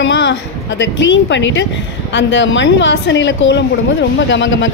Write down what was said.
அப்புறமா அதை க்ளீன் பண்ணிவிட்டு அந்த மண் வாசனையில் கோலம் போடும்போது ரொம்ப கம கம.